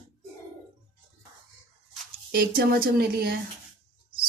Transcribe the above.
1 चम्मच हमने लिया है।